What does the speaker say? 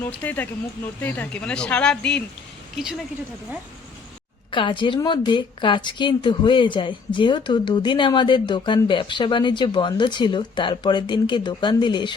নড়তেই থাকে, মুখ নড়তেই থাকে, মানে সারা দিন কিছু না কিছু থাকে। হ্যাঁ, কাজের মধ্যে কাজ কিন্তু হয়ে যায়। যেহেতু দুদিন আমাদের দোকান ব্যবসা বাণিজ্য বন্ধ ছিল, তারপরের দিনকে দোকান দিলে।